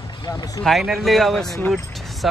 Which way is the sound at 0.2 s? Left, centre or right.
Centre.